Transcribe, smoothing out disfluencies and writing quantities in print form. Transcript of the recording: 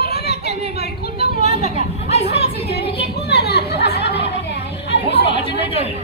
てめえ、こんなもんあんだか。あい、話して見てこなな。僕は初めて。